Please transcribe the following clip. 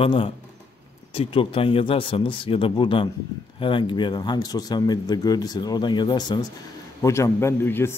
Bana TikTok'tan yazarsanız ya da buradan herhangi bir yerden, hangi sosyal medyada gördüyseniz oradan yazarsanız, hocam ben de ücretsiz.